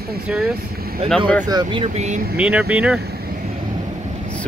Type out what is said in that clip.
Serious? Number? No, it's Meaner Bean. Meaner Beaner?